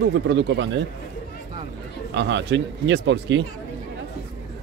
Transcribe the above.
Był wyprodukowany? Aha, czyli nie z Polski?